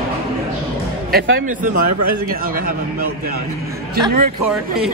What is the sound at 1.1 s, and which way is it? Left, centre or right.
Speech, right.